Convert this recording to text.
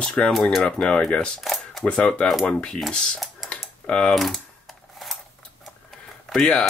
Scrambling it up now, I guess, without that one piece. But yeah,